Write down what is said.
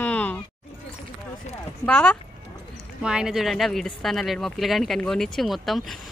బావా మా ఆయన చూడండి అవి విడుస్తానా లేడు. మా పిల్లగానికి అని కొనిచ్చి మొత్తం.